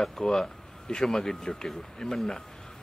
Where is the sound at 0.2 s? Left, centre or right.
Centre.